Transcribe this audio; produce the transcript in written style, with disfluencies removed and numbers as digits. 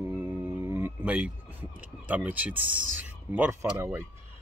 May damage it's more far away.